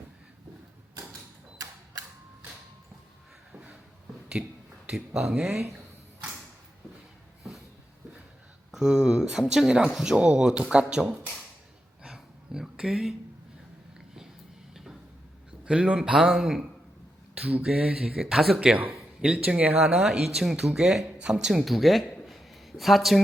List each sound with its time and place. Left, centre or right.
4.4 s speech: centre
5.5 s speech: right
8.7 s speech: centre
12.0 s a sound: centre
14.7 s a sound: centre
15.6 s speech: centre
17.3 s speech: centre
17.6 s speech: centre
18.5 s speech: centre
19.8 s speech: centre